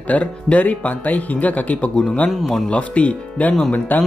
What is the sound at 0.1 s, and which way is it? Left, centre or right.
Speech, left.